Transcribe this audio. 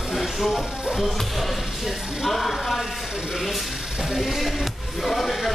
Пришел тот же самый. И папе.